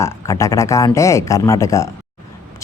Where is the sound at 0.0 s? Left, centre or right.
Centre.